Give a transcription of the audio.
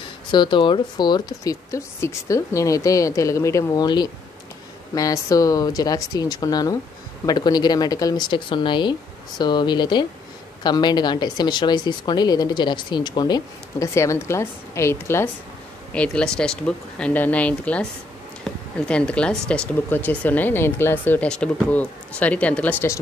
So third, fourth, fifth, sixth నేనైతే Telugu medium only maths xerox తీయించుకున్నాను. But కొన్ని grammatical mistakes ఉన్నాయి. So వీలైతే కంబైన్డ్గా అంటే సెమిస్టర్ వైజ్ తీసుకోండి, లేదంటే జిరాక్స్ తీయించుకోండి. ఇంకా seventh class, eighth class, eighth class text book and ninth class and 10th class text book వచ్చేసి ఉన్నాయి. Ninth class text book, sorry, 10th class text.